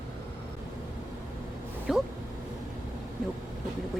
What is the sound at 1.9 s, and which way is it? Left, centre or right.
Speech, centre.